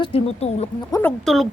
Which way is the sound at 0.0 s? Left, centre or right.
Left.